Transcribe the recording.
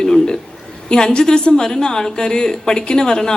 ഉണ്ട്. ഈ 5 ദിവസം വരുന്ന ആൾക്കാർ, പഠിക്കുന്ന വരുന്ന.